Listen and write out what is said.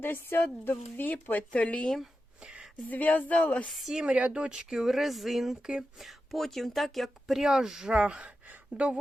52 петлі. Зв'язала 7 рядочків резинки. Потім, так як пряжа доволі